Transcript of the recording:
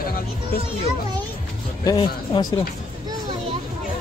Awas sudah.